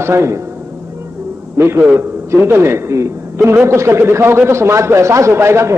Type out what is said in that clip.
आशाएं हैं, एक चिंतन है कि तुम लोग कुछ करके दिखाओगे तो समाज को एहसास हो पाएगा कि।